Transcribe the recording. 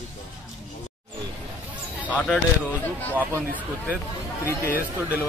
Saturday రోజు పాపం తీసుకొస్తే 3 kgsతో డెలివరీ.